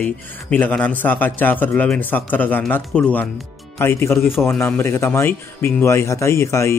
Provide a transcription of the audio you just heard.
මිල ගණන් සාකච්ඡා කරලා වෙනසක් කරගන්නත් පුළුවන්. අයිතිකරුගේ ෆෝන් නම්බර එක තමයි 071.